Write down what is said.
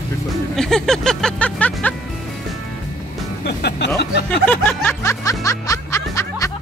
Isso aqui, né? Não?